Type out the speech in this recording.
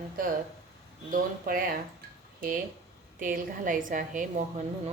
नंतर 2 पळ्या हे तेल घालायचं आहे मोहन म्हणून.